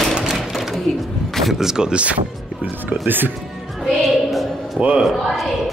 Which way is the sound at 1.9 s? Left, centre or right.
Right.